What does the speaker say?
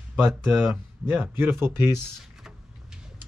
But yeah, beautiful piece.